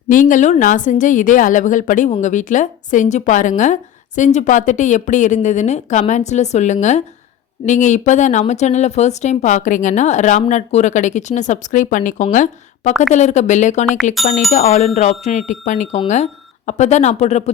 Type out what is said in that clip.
நீங்களும் நான் செஞ்ச இதே அளவுகள் படி உங்கள் வீட்டில் செஞ்சு பாருங்கள். செஞ்சு பார்த்துட்டு எப்படி இருந்ததுன்னு கமெண்ட்ஸில் சொல்லுங்கள். நீங்கள் இப்போ தான் நம்ம சேனலை ஃபர்ஸ்ட் டைம் பார்க்குறீங்கன்னா ராம்நாட் கூரைக்கடை கிச்சனை சப்ஸ்கிரைப் பண்ணிக்கோங்க. பக்கத்தில் இருக்க பெல் ஐக்கானை கிளிக் பண்ணிவிட்டு ஆளுன்ற ஆப்ஷனை டிக் பண்ணிக்கோங்க. அப்போ தான் நான் போடுற.